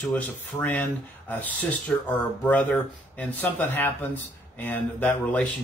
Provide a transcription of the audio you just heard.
To us, a friend, a sister, or a brother, and something happens and that relationship